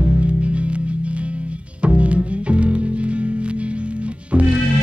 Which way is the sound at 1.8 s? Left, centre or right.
Right.